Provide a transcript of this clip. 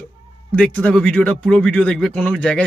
দেখতে থাকো ভিডিওটা, পুরো ভিডিও দেখবে, কোনো জায়গায়।